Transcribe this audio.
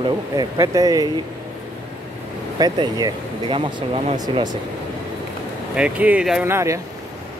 PTY, digamos, vamos a decirlo así. Aquí ya hay un área.